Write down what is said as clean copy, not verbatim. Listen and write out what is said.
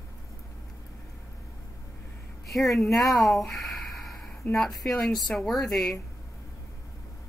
Here and now, not feeling so worthy.